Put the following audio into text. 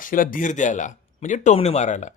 साक्षीला धीर द्यायला, म्हणजे टोमणे मारायला.